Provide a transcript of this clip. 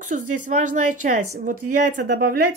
Уксус здесь важная часть. Вот яйца добавлять.